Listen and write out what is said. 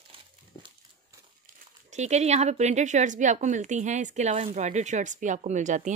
ठीक है जी, यहाँ पे प्रिंटेड शर्ट्स भी आपको मिलती हैं, इसके अलावा एम्ब्रॉयडर्ड शर्ट्स भी आपको मिल जाती हैं।